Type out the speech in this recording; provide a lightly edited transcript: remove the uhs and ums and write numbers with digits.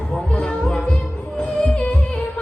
ของรางวัล จริงพี่